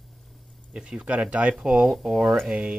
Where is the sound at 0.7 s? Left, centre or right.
Right.